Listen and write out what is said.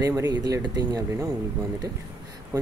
அதே மாதிரி இதில் எடுத்தீங்க அப்படின்னா உங்களுக்கு வந்துட்டு.